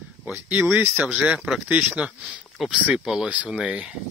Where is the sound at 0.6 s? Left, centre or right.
Right.